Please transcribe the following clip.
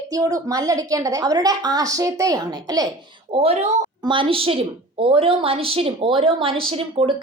വ്യക്തിയോട് മല്ലടിക്കേണ്ടത് അവരുടെ ആശയത്തെയാണ്, അല്ലേ? ഓരോ മനുഷ്യരും.